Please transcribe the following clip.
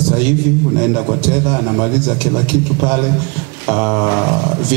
Sasa hivi unaenda kwa tela, anamaliza kila kitu pale.